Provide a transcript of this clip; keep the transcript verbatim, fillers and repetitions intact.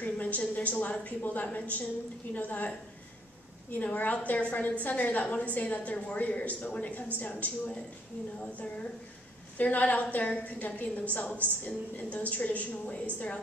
Mentioned, there's a lot of people that mention, you know, that, you know, are out there front and center that want to say that they're warriors, but when it comes down to it, you know, they're they're not out there conducting themselves in, in those traditional ways. They're out.